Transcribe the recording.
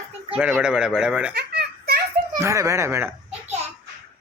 ಬೇಡ ಬೇಡ ಬೇಡ ಬೇಡ ಬೇಡ ಬೇಡ ಬೇಡ ಬೇಡ. ಏಕೆ?